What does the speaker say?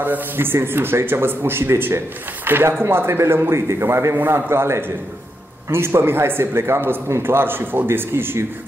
Disensiuni și aici vă spun și de ce. Că de acum trebuie lămurite, că mai avem un an până alegeri. Nici pe Mihai Seplecan, vă spun clar și deschis și